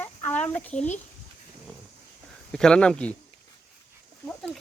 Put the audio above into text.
আবার আমরা খেলি। এই খেলার নাম কি? বোতল।